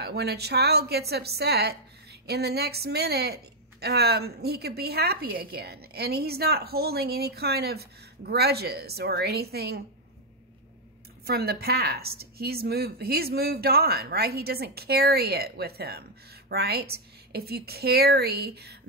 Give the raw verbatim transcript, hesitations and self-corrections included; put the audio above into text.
When a child gets upset, in the next minute, um, he could be happy again. And he's not holding any kind of grudges or anything from the past. He's moved, he's moved on, right? He doesn't carry it with him, right? If you carry